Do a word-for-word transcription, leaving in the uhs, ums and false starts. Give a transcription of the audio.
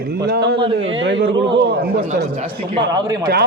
ಎಲ್ಲ ಡ್ರೈವರ್ಗಳಿಗೂ ಅನುಭವಿಸ್ತಾರೆ ಸರ್. ತುಂಬಾ ರಾಬರಿ ಮಾಡ್ತಾರೆ.